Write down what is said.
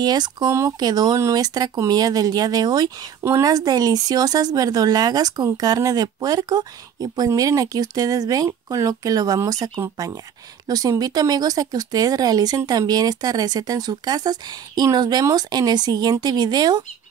Y es como quedó nuestra comida del día de hoy, unas deliciosas verdolagas con carne de puerco. Y pues miren, aquí ustedes ven con lo que lo vamos a acompañar. Los invito, amigos, a que ustedes realicen también esta receta en sus casas y nos vemos en el siguiente video.